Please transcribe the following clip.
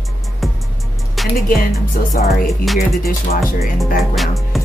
And again, I'm so sorry if you hear the dishwasher in the background.